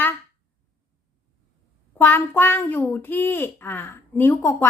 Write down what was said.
ความกว้างอยู่ที่ นิ้วกว่